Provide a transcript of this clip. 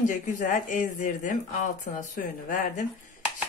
İyice güzel ezdirdim. Altına suyunu verdim.